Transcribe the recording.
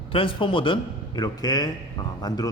Transformer든 이렇게 만들어.